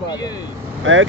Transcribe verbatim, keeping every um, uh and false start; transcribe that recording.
Eh.